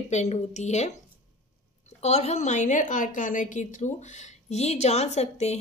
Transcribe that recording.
Depend होती है और हम माइनर आर्काना के थ्रू ये जान सकते।